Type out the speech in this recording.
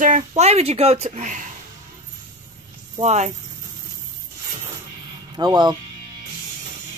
Why would you go to... Why? Oh well.